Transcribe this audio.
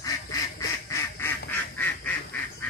(no speech)